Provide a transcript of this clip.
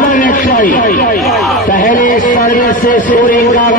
पहले सर्विस से स्कोरिंग का।